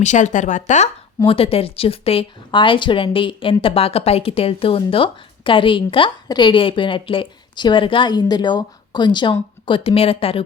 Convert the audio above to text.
నిమిషాల తర్వాత మూత తెరిచి చూస్తే ఆయిల్ చూడండి ఎంత బాగా పైకి తేలుతూ ఉందో. కర్రీ ఇంకా రెడీ అయిపోయినట్లే. చివరిగా ఇందులో కొంచెం కొత్తిమీర తరుగు.